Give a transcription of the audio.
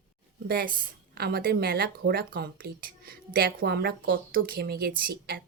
ব্যাস, আমাদের মেলা ঘোরা কমপ্লিট। দেখো আমরা কত ঘেমে গেছি। এত।